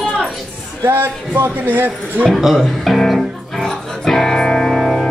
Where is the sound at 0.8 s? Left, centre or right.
Right.